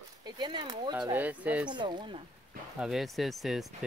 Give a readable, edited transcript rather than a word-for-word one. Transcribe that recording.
Y tiene muchas, no solo una. A veces.